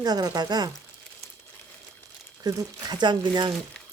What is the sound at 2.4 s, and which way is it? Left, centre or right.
Speech, right.